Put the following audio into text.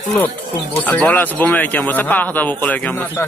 Tuxum bo'lsa, bolasi bo'lmayotgan bo'lsa, paxta bo'lib qolayotgan bo'lsa.